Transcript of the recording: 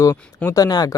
હું તને આ.